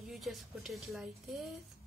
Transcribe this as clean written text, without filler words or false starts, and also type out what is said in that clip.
You just put it like this.